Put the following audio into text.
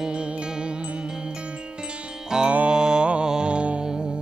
Oh.